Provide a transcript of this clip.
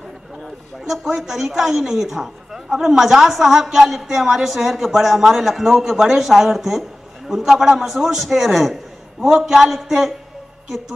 मतलब कोई तरीका ही नहीं था। अब मजाज साहब क्या लिखते हैं, हमारे शहर के बड़े, हमारे लखनऊ के बड़े शायर थे, उनका बड़ा मशहूर शेर है, वो क्या लिखते कि।